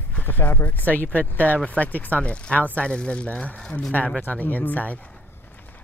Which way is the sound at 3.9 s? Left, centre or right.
Left.